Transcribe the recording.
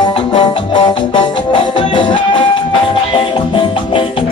(no speech)